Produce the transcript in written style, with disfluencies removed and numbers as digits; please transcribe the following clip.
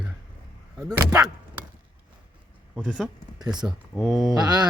아, 눌러 빡! 어, 됐어? 됐어. 오.